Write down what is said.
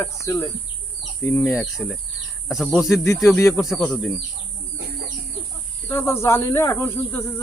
এক ছেলে। 3 মেয়ে এক ছেলে। আচ্ছা, বসির দ্বিতীয় বিয়ে করছে কতদিন? এটা তো জানি না, এখন শুনতেছি।